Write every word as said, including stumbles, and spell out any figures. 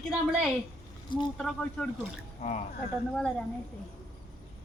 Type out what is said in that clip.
നമ്മളേ മൂത്രമൊക്കെ ഒഴിച്ചു കൊടുക്കും, പെട്ടെന്ന് വളരാനായിട്ടേ.